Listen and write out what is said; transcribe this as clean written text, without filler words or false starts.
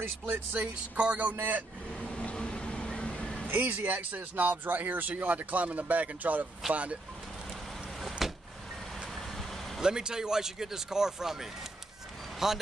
Split seats, cargo net, easy access knobs right here so you don't have to climb in the back and try to find it. Let me tell you why you should get this car from me. Hyundai.